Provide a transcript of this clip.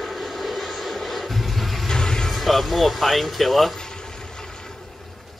More painkiller.